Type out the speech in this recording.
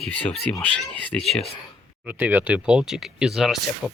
І все в цій машині, якщо чесно. Крутив я той болтик, і зараз я.